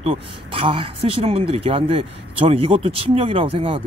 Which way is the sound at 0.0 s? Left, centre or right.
Right.